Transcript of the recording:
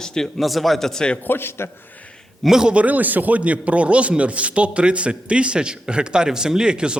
Називайте це як хочете. Ми говорили сьогодні про розмір в 130 тисяч гектарів землі, які